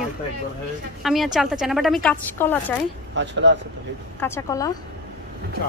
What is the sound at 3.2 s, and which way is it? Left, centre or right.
Speech, right.